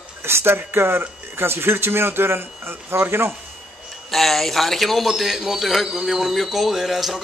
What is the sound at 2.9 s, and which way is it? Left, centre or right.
Speech, right.